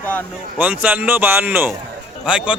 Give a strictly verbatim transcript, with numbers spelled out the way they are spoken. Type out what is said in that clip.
পঞ্চান্ন বাহান্ন। ভাই কত?